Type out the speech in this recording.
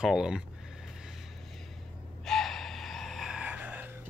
Column.